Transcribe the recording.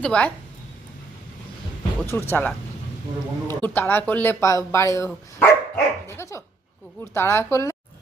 ভাই প্রচুর চালাক। কুকুর তাড়া করলে বাড়ি দেখেছো, কুকুর তাড়া করলে।